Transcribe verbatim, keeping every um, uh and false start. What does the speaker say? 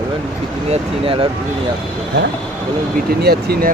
Britannia thin allergy নিয়ে আসতো। হ্যাঁ। বলুন, ব্রিটানিয়া থিন।